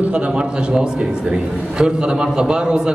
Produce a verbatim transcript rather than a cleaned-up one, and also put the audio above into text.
Кадам артка жылабыз, келиңиздер. Төрт кадам артка баарыбыз.